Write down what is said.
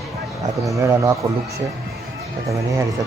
આ તમે મેળાનો આખો લુક છે, તો તમે નિહાળી શકો.